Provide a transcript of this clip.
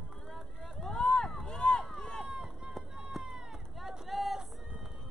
You're up, you're up. 4! Eat it! Eat it! Yeah, Jess!